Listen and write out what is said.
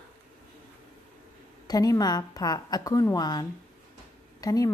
Tanima pa akunwan. Tanima.